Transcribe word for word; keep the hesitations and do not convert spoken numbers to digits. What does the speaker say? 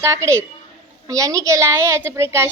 काकडे यांनी केला आहे. याचे प्रकाश.